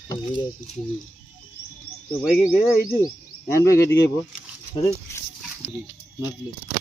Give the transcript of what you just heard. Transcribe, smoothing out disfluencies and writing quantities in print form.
So పైకి ఇటు hand bag గట్టిగా అయిపో. అదే నట్లు.